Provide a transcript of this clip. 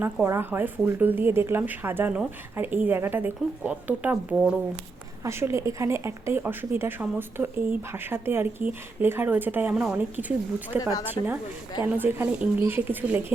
করা হয়, ফুল টুল দিয়ে দেখলাম সাজানো। আর এই জায়গাটা দেখুন কতটা বড়। আসলে এখানে একটাই অসুবিধা, সমস্ত এই ভাষাতে আর কি লেখা রয়েছে, তাই আমরা অনেক কিছুই বুঝতে পারছি না, কেন যে এখানে ইংলিশে কিছু লেখে।